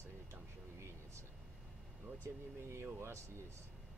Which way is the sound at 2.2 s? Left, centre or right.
Right.